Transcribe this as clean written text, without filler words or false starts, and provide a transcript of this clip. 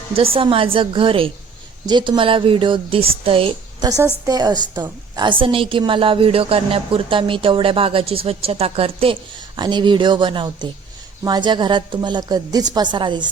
जसं माझं घर आहे, जे तुम्हाला व्हिडिओ दिसतंय तसंच ते असतं. असं नाही की मला व्हिडिओ करण्यापुरता मी तेवढ्या भागाची स्वच्छता करते आणि व्हिडिओ बनवते. माझ्या घरात तुम्हाला कधीच पसारा दिसणार.